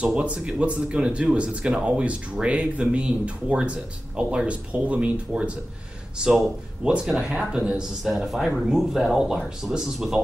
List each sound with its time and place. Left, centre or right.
0.0 s speech: centre
6.8 s speech: centre